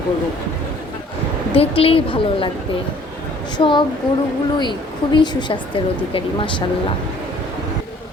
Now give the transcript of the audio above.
গরু, দেখলেই ভালো লাগবে। সব গরুগুলোই খুবই সুস্বাস্থ্যের অধিকারী, মাশাল্লাহ।